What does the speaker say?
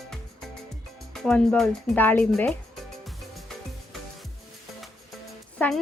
ಒಂದು ಬೌಲ್ ದಾಳಿಂಬೆ, ಸಣ್ಣ.